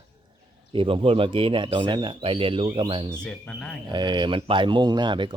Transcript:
ที่ผมพูดเมื่อกี้เนี่ยตรงนั้นอ่ะไปเรียนรู้กับมัน เสร็จมาหน้า เออมันไปมุ่งหน้าไปก่อน